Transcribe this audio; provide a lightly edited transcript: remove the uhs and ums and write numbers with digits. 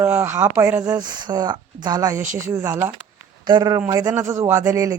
हा पायरा जर झाला, यशस्वी झाला तर मैदानातच वादळ येईल.